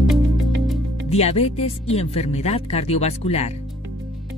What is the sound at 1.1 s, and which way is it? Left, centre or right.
Speech, centre.